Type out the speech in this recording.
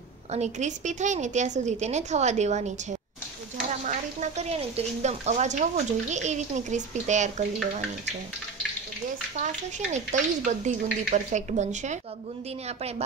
અને ક્રિસ્પી થાય ને ત્યાં સુધી તેને થવા દેવાની છે. તો ઝારામાં આ રીતના કરીએ ને તો એકદમ અવાજ આવવો જોઈએ એ રીતની ક્રિસ્પી તૈયાર કરી લેવાની છે. તો ગેસ ફાસ્ટ હશે ને તઈ જ બધી ગુંદી પરફેક્ટ બનશે. તો આ ગુંદીને આપણે